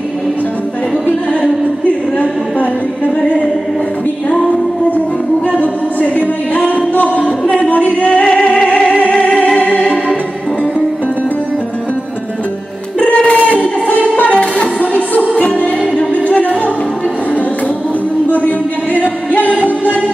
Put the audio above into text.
El champarego claro y rato pa'l cabaret, mi canta ya he jugado, sé que bailando me moriré. Rebelde soy para el lazo y sus cadenas me echó el amor. Yo soy un gorrión viajero y al mundo.